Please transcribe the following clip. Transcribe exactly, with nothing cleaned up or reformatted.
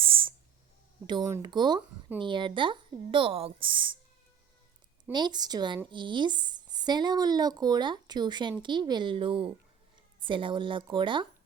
Don't go near the dogs. Next one is సెలవుల్లో కూడా ట్యూషన్కి వెళ్ళు. సెలవుల్లో కూడా.